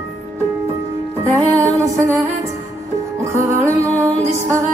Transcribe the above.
Derrière nos fenêtres, on croit voir le monde disparaître.